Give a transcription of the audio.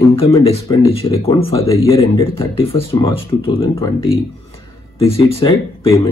Income and expenditure account for the year ended 31st March 2020. Receipt side, payment.